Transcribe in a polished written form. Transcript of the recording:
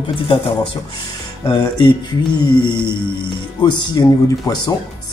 Petite intervention. Et puis aussi au niveau du poisson.